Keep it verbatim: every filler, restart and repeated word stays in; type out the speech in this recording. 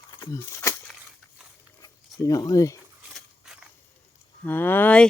พี่น้องเอ้ย หาย.